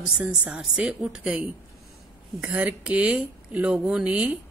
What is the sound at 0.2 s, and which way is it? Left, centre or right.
A woman's voice, centre.